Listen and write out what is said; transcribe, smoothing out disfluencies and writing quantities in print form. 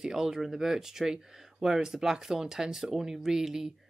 the alder and the birch tree, whereas the blackthorn tends to only really